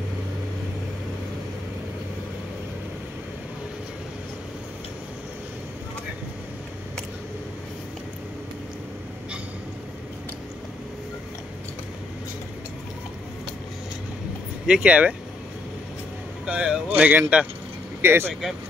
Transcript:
ये क्या है भाई? मेगेंटा।